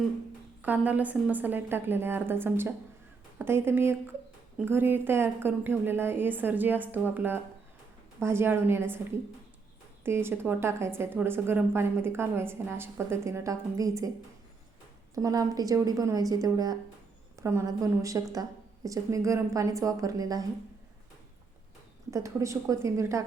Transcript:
कांदा लसूण मसाला एक टाकलेला आहे अर्धा चमचा. आता इथे मी एक घरी तयार करून ठेवलेला एसर जे असतो आपला भाजी आळून येण्यासाठी, ते याच्यात टाकायचं आहे. थोडंसं गरम पाण्यामध्ये कालवायचं आहे आणि अशा पद्धतीनं टाकून घ्यायचं आहे. तुम्हाला आमटी जेवढी बनवायची तेवढ्या प्रमाणात बनवू शकता. याच्यात मी गरम पाणीच वापरलेलं आहे. आता थोडीशी कोथिंबीर टाक.